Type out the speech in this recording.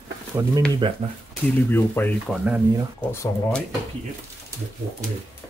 ตัวนี้ไม่มีแบตนะ ที่รีวิวไปก่อนหน้านี้เนาะก็ 200 fps บวกๆเลย